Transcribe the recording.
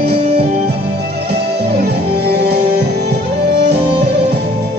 (no speech)